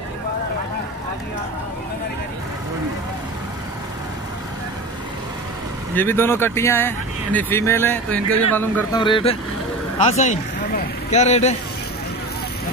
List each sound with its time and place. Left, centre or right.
5.9 s speech: centre